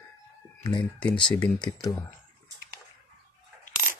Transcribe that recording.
1972.